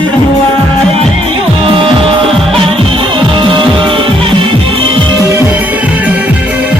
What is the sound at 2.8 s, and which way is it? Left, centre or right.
Music, right.